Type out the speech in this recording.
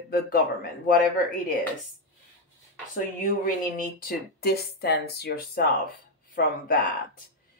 the government, whatever it is. So you really need to distance yourself from that.